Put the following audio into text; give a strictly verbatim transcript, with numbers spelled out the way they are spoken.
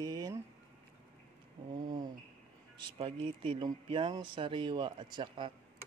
Oh, spaghetti, lumpiang sariwa at saka.